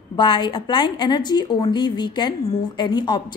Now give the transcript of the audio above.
By applying energy only we can move any object.